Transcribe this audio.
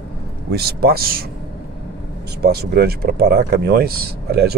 O espaço grande para parar caminhões. Aliás,